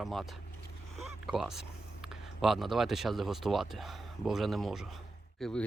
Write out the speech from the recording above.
Аромат. Клас. Ладно, давайте зараз дегустувати, бо вже не можу. Такий вигляд.